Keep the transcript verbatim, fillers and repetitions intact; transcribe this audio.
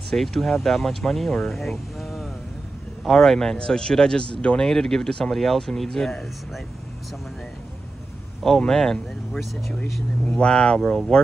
Safe to have that much money or? Heck no. All right, man. So should I just donate it, give it to somebody else who needs it? Yeah, it's like someone that Oh man. In a worse situation than me. Wow, bro. Worse.